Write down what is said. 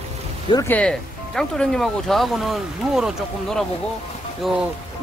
이렇게 짱돌 형님하고 저하고는 루어로 조금 놀아보고 요.